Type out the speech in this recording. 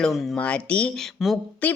മാറ്റി മുക്തി.